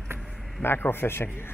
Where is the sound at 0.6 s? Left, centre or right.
Left.